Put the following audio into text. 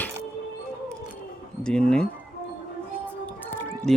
దీన్ని.